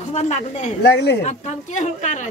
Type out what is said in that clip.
लगले है। लगले है। अब कब के हम कर।